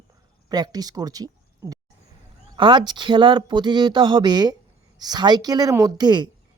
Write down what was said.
Practice করছি। আজ খেলার প্রতিযোগিতা হবে সাইকেলের মধ্যে।